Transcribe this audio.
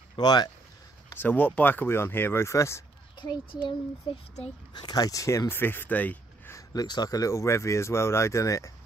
Right, so what bike are we on here, Rufus? KTM 50. KTM 50. Looks like a little Revy as well though, doesn't it?